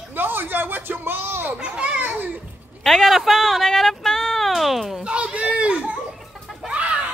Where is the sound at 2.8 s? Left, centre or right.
Centre.